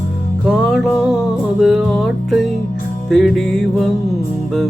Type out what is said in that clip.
காணாத ஆட்டை தேடி வந்த.